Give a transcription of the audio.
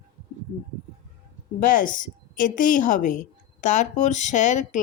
ব্যাস, এতেই হবে। তারপর স্যার।